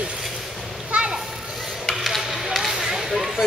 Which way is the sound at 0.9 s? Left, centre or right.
Right.